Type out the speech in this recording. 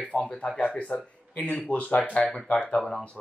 Platform पे था कि आखिर sir Indian coast guard का एडमिट कार्ड कब अनाउंस हो।